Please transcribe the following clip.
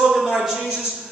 Looking like Jesus.